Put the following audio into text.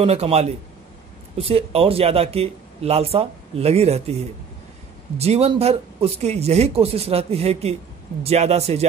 न कमा ले, उसे और ज़्यादा की लालसा लगी रहती है। जीवन भर उसकी यही कोशिश रहती है कि ज़्यादा से ज़्यादा।